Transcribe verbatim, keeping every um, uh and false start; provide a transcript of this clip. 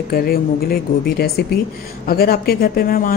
कर रही हूँ मुगली गोभी रेसिपी। अगर आपके घर पे मेहमान।